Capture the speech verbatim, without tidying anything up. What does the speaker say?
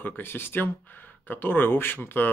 экосистем, которые, в общем-то,